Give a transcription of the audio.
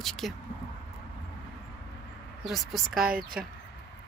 Розпускаються.